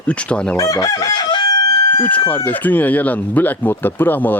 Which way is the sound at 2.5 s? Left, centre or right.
Left.